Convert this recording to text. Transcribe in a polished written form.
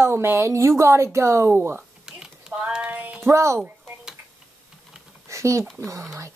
Go, man. You gotta go. He's fine. Bro. I think. She, oh my.